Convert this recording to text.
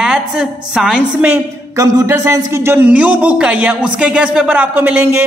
Maths, science में, computer science की जो न्यू बुक आई है उसके गेस पेपर आपको मिलेंगे।